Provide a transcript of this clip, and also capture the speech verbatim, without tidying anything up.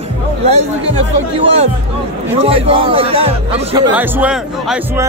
Lions are gonna fuck you up. You don't want to go home like that. I swear, I swear.